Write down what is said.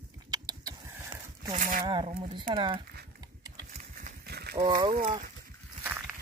Tumaro mo di sana. Oo.